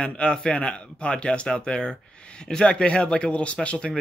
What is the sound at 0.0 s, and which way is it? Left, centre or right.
Speech, centre.